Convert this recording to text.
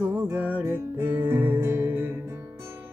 れて。